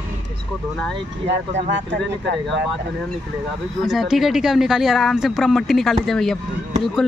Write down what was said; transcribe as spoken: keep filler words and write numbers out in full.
इसको धोना है कि है तो अभी निकलबे नहीं करेगा, बाद में नहीं निकलेगा अभी जो। अच्छा ठीक है ठीक है, अब निकालिए आराम से, पूरा मट्टी निकाल दीजिए भैया बिल्कुल।